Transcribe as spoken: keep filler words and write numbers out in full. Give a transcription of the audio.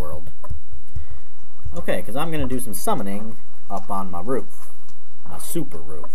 World. Okay, 'cause I'm gonna do some summoning up on my roof. My super roof.